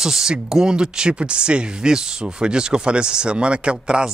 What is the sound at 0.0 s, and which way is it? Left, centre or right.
Speech, centre.